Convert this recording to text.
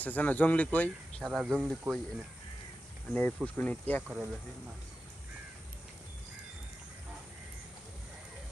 আছে না জঙ্গলি কই, সাদা জঙ্গলি কই এনে, মানে এই ফুসকুনি ত্যাগ করে মাছ।